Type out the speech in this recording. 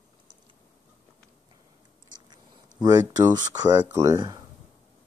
Rakdos Crackler.